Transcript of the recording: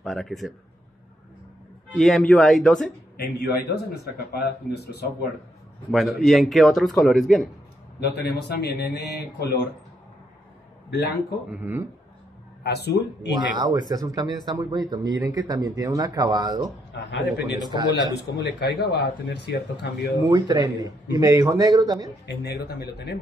Para que sepa. ¿Y EMUI 12? EMUI 12, nuestra capa, nuestro software. Bueno, ¿y en qué otros colores viene? Lo tenemos también en el color blanco, azul y negro. Wow, este azul también está muy bonito. Miren que también tiene un acabado. Ajá, dependiendo como la luz como le caiga, va a tener cierto cambio. Muy trendy. ¿Y me dijo negro también? El negro también lo tenemos.